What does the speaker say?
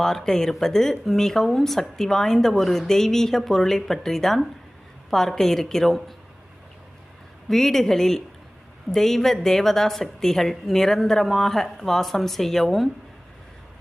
பார்க்க இருப்பது மிகவும் சக்தி வாய்ந்த ஒரு தெய்வீக பொருளை பற்றி தான் பார்க்க இருக்கிறோம். வீடுகளில் தெய்வ தேவதா சக்திகள் நிரந்தரமாக வாசம் செய்யவும்,